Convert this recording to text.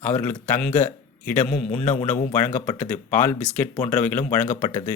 அவர்களுக்கு தங்க இடமும் உண்ண உணவும் வழங்கப்பட்டது. பால், பிஸ்கெட் போன்றவைகளும் வழங்கப்பட்டது.